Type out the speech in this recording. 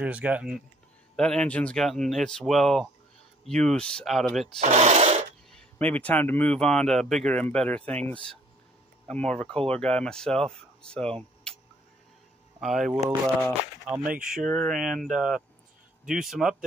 That engine's gotten its well use out of it, so maybe time to move on to bigger and better things. I'm more of a Kohler guy myself, so I'll make sure and do some updates.